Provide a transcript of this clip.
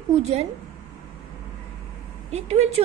Pujan. It will show.